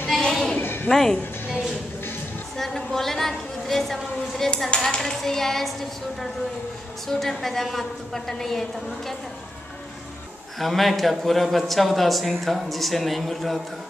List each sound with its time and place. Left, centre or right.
0.1 s a sound: centre
0.6 s a sound: left
0.8 s speech: centre
2.5 s a woman's voice: centre
7.1 s speech: centre
10.6 s speech: centre